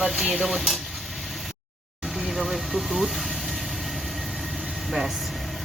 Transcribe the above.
এবার দিয়ে দেবো দুধ, দিয়ে দেবো একটু দুধ, ব্যাস।